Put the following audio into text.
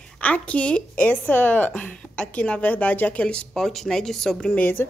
Aqui, na verdade, é aquele pote, né, de sobremesa.